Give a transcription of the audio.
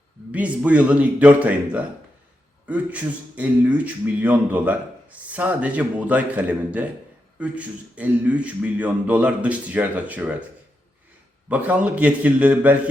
Biz bu yılın ilk 4 ayında 353 milyon dolar sadece buğday kaleminde 353 milyon dolar dış ticaret açığı verdik. Bakanlık yetkilileri belki